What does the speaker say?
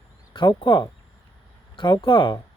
เขาก็